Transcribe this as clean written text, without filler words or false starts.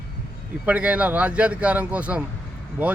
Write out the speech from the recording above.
ఇప్పటికైనా రాజ్యాధికారం కోసం.